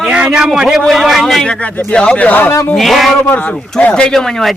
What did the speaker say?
એના મોઢે બોલવાનું નહીં. બેહો, બેહો. ના, હું બરોબર છું. ચૂપ થઈ જાઓ મને વાત.